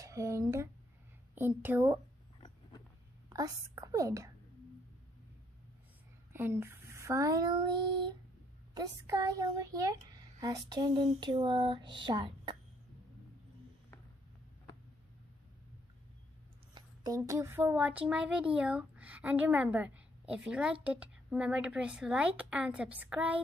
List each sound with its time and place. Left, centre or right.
0.0 s speech: centre
3.3 s a woman's voice: centre
6.3 s speech: centre
8.7 s speech: centre
16.7 s a woman's voice: centre